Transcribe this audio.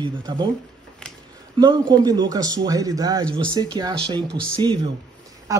Tá bom? Não combinou com a sua realidade, você que acha impossível, a